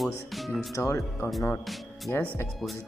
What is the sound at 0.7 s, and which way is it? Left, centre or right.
Speech, left.